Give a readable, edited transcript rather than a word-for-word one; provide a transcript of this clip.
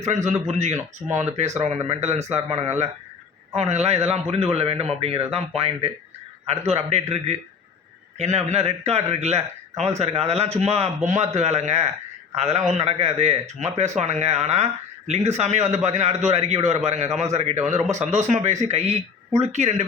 Difference வந்து புரிஞ்சிக்கணும். சும்மா வந்து பேசுகிறவங்க இந்த மென்டலன்ஸ்லாம் இருப்பானுங்கல்ல, அவனுங்கெல்லாம் இதெல்லாம் புரிந்து கொள்ள வேண்டும் அப்படிங்கிறது தான் பாயிண்ட்டு. அடுத்து ஒரு அப்டேட் இருக்குது. என்ன அப்படின்னா, ரெட் கார்டு இருக்குல்ல கமல் சாருக்கு, அதெல்லாம் சும்மா பொம்மாத்து வேலைங்க, அதெல்லாம் ஒன்றும் நடக்காது, சும்மா பேசுவானுங்க. ஆனால் லிங்குசாமியே வந்து பார்த்தீங்கன்னா அடுத்து ஒரு அறிக்கை விடுவார் பாருங்க. கமல் சார் கிட்ட வந்து ரொம்ப சந்தோஷமாக பேசி கை குலுக்கி ரெண்டு.